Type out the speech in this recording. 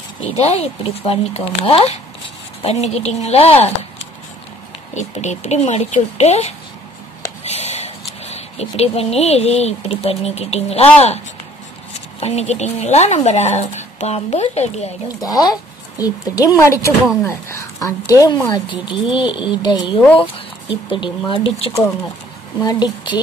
இதை இப்படி பண்ணிக்கோங்க. பண்ணிக்கிட்டீங்களா? இப்படி இப்படி மடிச்சு விட்டு இப்படி பண்ணி இது இப்படி பண்ணிக்கிட்டீங்களா? நம்ம பாம்பு ரெடி ஆகிடும். இதை இப்படி மடிச்சுக்கோங்க. அதே மாதிரி இதையும் இப்படி மடிச்சுக்கோங்க. மடிச்சு.